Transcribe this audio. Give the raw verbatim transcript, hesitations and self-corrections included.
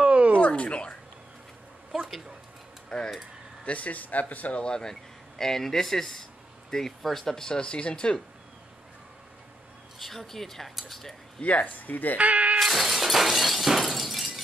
Porkador. Porkador. Alright, this is episode eleven, and this is the first episode of season two. Chucky attacked us there. Yes, he did.